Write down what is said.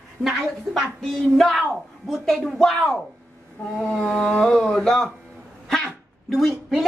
Nak ayok sebab tino, bute duo. Oh, lah. Ha, duit pilih.